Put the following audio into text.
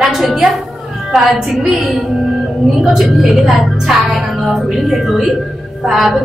Lan truyền tiếp. Và chính vì những câu chuyện như thế nên là trà ngày càng phổ biến trên thế giới. Và.